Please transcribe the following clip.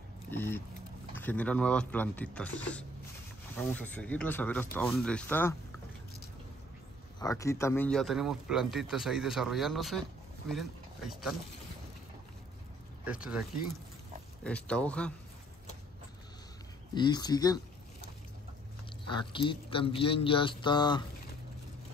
Y genera nuevas plantitas. Vamos a seguirlas a ver hasta dónde está. Aquí también ya tenemos plantitas ahí desarrollándose. Miren, ahí están. Este de aquí, esta hoja. Y sigue. Aquí también ya está.